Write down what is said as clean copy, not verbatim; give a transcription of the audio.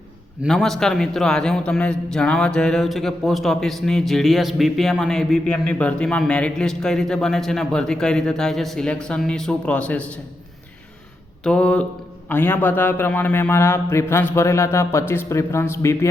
નમસ્કાર મિત્રો, આજે હું તમને જણાવવા જઈ રહ્યો છું કે પોસ્ટ ઓફિસની જીડીએસ, બીપીએમ અને એબીપીએમની ભરતીમાં મેરિટ લિસ્ટ કઈ રીતે બને છે અને ભરતી કઈ રીતે થાય છે, સિલેક્શનની શું પ્રોસેસ છે. તો અહીંયા બતાવ્યા પ્રમાણે મેં મારા પ્રિફરન્સ ભરેલા હતા, 25 પ્રિફરન્સ બીપીએમ.